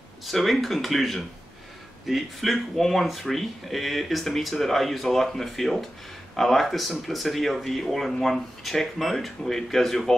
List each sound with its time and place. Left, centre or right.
0.3 s speech: centre